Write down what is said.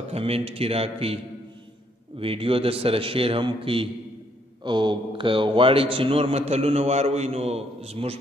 کمنټ کې راکړئ، ویډیو در سره share هم کړئ، او که غواړئ چې نور متلونه واروئ نو زموږ.